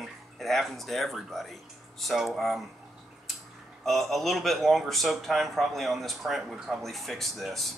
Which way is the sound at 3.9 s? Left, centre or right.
Centre.